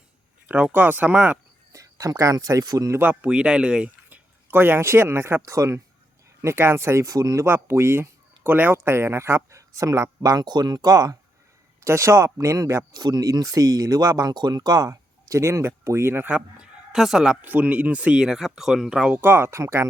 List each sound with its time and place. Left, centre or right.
0.4 s speech: right
1.7 s speech: right
2.9 s speech: right
3.2 s speech: centre
4.5 s speech: right
5.4 s speech: right
6.4 s speech: right
7.4 s speech: right
10.2 s speech: right
11.8 s speech: right
12.9 s speech: right
16.3 s speech: centre
17.4 s speech: right; by 19.1 s centre
19.1 s speech: right